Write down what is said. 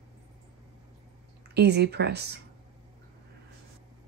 Easy press.